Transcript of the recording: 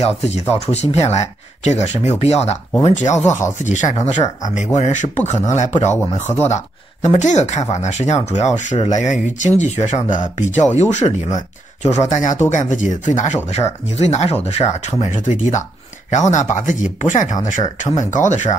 要自己造出芯片来，这个是没有必要的。我们只要做好自己擅长的事儿啊，美国人是不可能来不找我们合作的。那么这个看法呢，实际上主要是来源于经济学上的比较优势理论，就是说大家都干自己最拿手的事儿，你最拿手的事儿啊，成本是最低的。然后呢，把自己不擅长的事儿、成本高的事儿啊。